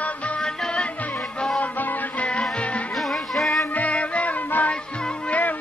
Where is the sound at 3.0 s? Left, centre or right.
Centre.